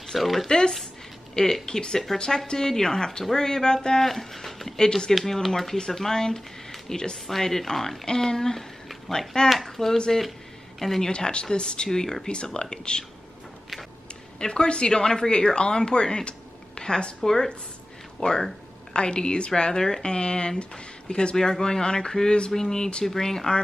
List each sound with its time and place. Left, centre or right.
0.0 s speech: centre
0.5 s speech: centre
4.0 s speech: centre
4.7 s speech: centre
5.1 s speech: centre
11.1 s speech: left
14.4 s speech: left